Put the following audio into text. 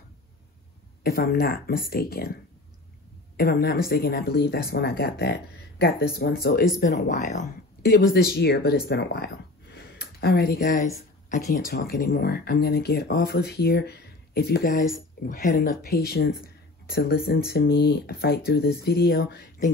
If I'm not mistaken. If I'm not mistaken, I believe that's when I got this one. So it's been a while. It was this year, but it's been a while. Alrighty, guys, I can't talk anymore. I'm going to get off of here. If you guys had enough patience to listen to me fight through this video, thank